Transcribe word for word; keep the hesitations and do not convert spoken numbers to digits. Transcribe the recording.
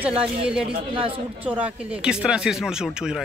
चला भी ये लेडीज अपना सूट चोरा के ले। किस तरह से इन्होंने सूट चुराया?